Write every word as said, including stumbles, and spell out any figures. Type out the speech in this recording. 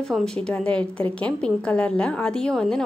Foam sheet வந்து எடுத்திருக்கேன் pink கலரில். அதையும் வந்து நான்.